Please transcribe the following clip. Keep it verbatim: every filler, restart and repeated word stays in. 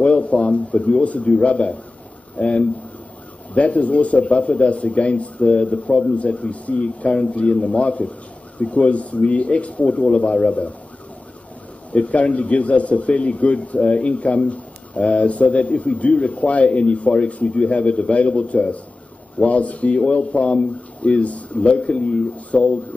Oil palm, but we also do rubber. And that has also buffered us against the, the problems that we see currently in the market, because we export all of our rubber. It currently gives us a fairly good uh, income, uh, so that if we do require any forex, we do have it available to us. Whilst the oil palm is locally sold.